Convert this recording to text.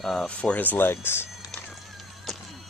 for his legs.